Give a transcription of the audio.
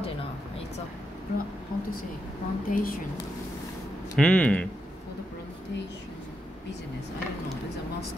It's a, how to say, plantation. For the plantation business. I don't know. It's a must.